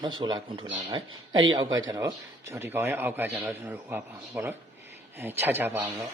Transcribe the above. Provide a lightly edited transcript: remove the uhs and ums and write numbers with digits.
နော် solar controller ပိုင်း။အဲ့ဒီအောက်ကကျတော့ကျွန်တော်ဒီကောင်ရဲ့အောက်ကကျတော့ကျွန်တော်တို့ဟိုပါမှာပေါ့နော်အဲချာချာပါမှာ။